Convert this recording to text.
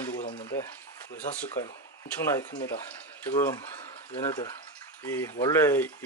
주고 샀는데 왜 샀을까요? 엄청나게 큽니다. 지금 얘네들 이 원래.